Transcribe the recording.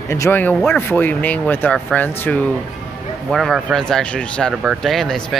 Enjoying a wonderful evening with our friends who, one of our friends actually just had a birthday and they spent